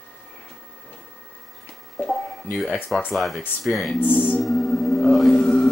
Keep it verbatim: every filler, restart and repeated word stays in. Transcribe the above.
New Xbox Live experience. Oh, hey.